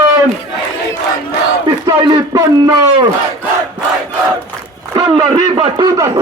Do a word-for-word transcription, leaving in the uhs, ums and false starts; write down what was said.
Israeli পণ্য। From the river to the